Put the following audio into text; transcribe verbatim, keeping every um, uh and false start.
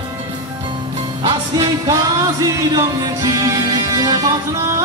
A s něj vchází do mě hřích nepozná.